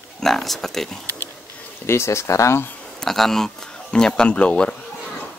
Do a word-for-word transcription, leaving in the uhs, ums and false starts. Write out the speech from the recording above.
Nah, seperti ini. Jadi saya sekarang akan menyiapkan blower.